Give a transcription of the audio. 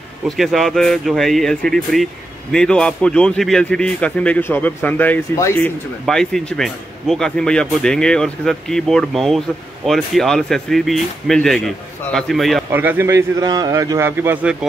उसके साथ जो है ये LCD free, नहीं तो आपको जोन सी भी LCD Qasim भाई के शॉप में पसंद है इस इंच की 22 इंच में, वो कासिम भाई आपको देंगे। और उसके साथ कीबोर्ड, माउस और इसकी ऑल एसेसरी भी मिल जाएगी कासिम भाई। और कासिम भाई इसी तरह जो है आपके पास।